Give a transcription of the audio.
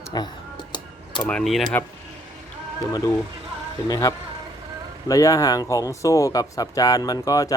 ประมาณนี้นะครับ เดี๋ยวมาดูเห็นไหมครับ ระยะห่างของโซ่กับสับจานมันก็จะ